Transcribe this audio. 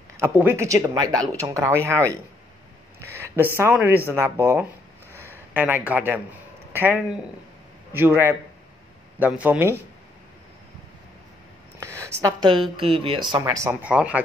ពួកវាគឺជាតម្លៃដាក់លក់ចុងក្រោយហើយ។ The sound reasonable and I got them. Can you wrap them for me? ស្ដាប់ទៅគឺវាសមហេតុសមផលហើយ។